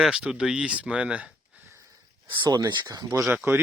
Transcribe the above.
Решту доїсть мене сонечко. Божа корівка.